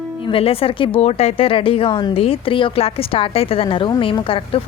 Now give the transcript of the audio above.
మేము వెళ్ళేసరికి బోట్ అయితే రెడీగా ఉంది. 3 o'clockకి స్టార్ట్ అవుతుంది అన్నారు. మేము కరెక్ట్.